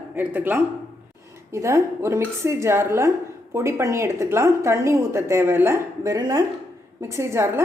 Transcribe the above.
எடுத்துக்கலாம். இதை ஒரு மிக்சி ஜாரில் பொடி பண்ணி எடுத்துக்கலாம். தண்ணி ஊற்ற தேவையில்லை, வெறும் மிக்சி ஜாரில்.